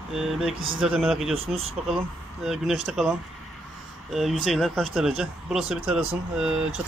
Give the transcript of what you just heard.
Belki sizler de merak ediyorsunuz. Bakalım güneşte kalan yüzeyler kaç derece? Burası bir terasın çatı.